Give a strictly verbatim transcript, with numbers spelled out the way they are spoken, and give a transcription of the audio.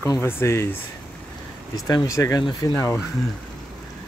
Com vocês. Estamos chegando no final.